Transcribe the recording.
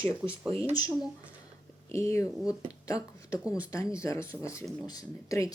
Якось по-іншому. І от так, в такому стані зараз у вас відносини. Третій.